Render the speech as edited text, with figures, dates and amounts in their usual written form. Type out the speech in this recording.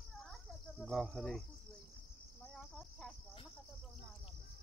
قاهره.